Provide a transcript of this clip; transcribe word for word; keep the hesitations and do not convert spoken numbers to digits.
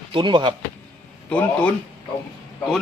ตุนบ่ครับ ตุนตุน ต้ม